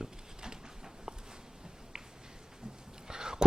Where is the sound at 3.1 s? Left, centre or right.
Right.